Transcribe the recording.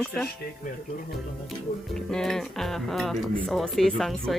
Kanangโอ้สีสันสวย.